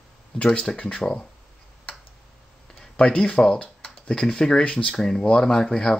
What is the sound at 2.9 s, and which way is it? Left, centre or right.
Speech, centre.